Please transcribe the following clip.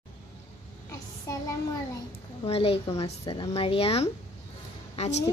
আসসালামু আলাইকুম। ওয়ালাইকুম আসসালাম। মারিয়াম, আজকে